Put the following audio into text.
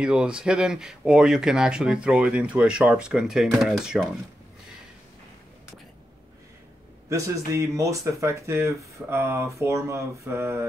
Needle is hidden, or you can actually throw it into a sharps container as shown. This is the most effective form of